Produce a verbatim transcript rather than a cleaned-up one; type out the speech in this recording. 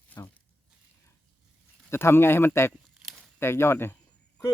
จะทำไงให้มันแตกแตกยอดเนี่ย